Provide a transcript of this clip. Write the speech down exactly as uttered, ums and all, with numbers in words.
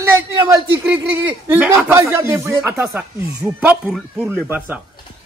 Yamal, tu cries, crie, crie. Il même pas Mais attends ça, il joue, attends ça, il joue pas pour, pour le Barça.